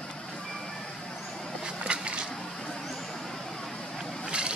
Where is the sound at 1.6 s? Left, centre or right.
Right.